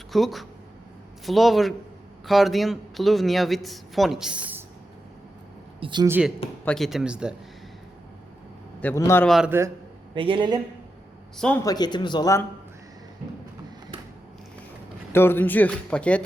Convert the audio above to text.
Cook Flower Guardian Pluvnia with Phoenix. İkinci paketimizde de bunlar vardı. Ve gelelim son paketimiz olan dördüncü paket.